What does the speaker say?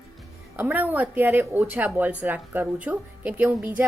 હમણાં હું અત્યારે ઓછા બોલ્સ કરું છું, કેમ કે હું બીજા